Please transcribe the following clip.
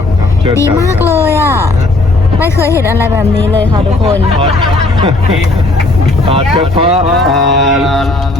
ดีมากเลยอ่ะ ไม่เคยเห็นอะไรแบบนี้เลยค่ะทุกคน เฉพาะ